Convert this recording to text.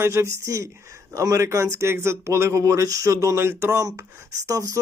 Майже всі американські екзитполи говорять, що Дональд Трамп став.